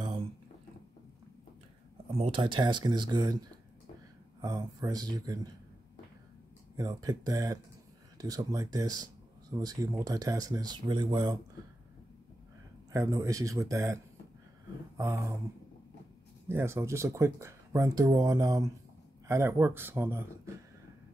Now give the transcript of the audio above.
Multitasking is good. For instance, you can, pick that, do something like this. So we see multitasking is really well. Have no issues with that. Yeah, so just a quick run through on how that works on the